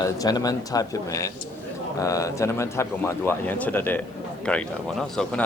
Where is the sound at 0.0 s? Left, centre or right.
Centre.